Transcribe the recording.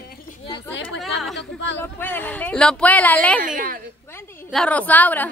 No sé, pues está ocupado. No puede la Leslie. No puede la Leslie. La Rosaura.